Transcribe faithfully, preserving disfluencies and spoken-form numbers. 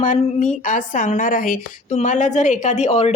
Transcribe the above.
मी आज सांगणार आहे. तुम्हाला जर एखादी ऑर्डर.